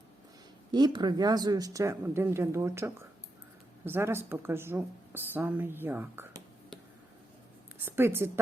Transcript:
І пров'язую ще один рядочок. Зараз покажу саме як. Спиці.